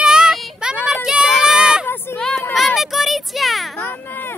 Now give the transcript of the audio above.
Πάμε Μαρκέλα! Πάμε κορίτσια! Πάμε!